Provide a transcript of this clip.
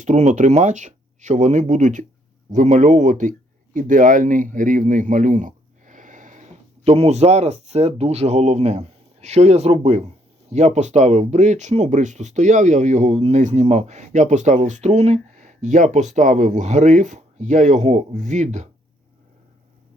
Струнотримач, що вони будуть вимальовувати ідеальний рівний малюнок. Тому зараз це дуже головне. Що я зробив? Я поставив бридж, ну, бридж тут стояв, я його не знімав. Я поставив струни, я поставив гриф, я його від.